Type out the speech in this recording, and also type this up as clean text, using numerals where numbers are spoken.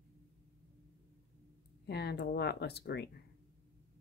And a lot less green.